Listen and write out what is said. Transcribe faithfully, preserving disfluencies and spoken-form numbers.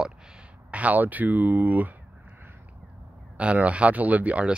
How to, I don't know, how to live the artist.